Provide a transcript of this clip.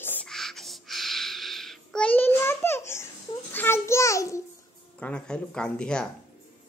ଗଲିଲାତେ ଭାଗି ଆଇଲି। କାଣା ଖାଇଲୁ? କାନ୍ଧିଆ।